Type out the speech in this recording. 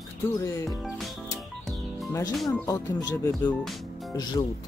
Który marzyłam o tym, żeby był żółty.